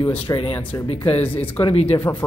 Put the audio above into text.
You a straight answer because it's going to be different for